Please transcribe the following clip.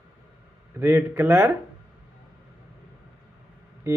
Red colour.